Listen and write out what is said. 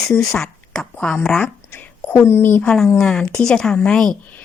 ซื่อสัตย์กับความรัก คุณมีพลังงานที่จะทำให้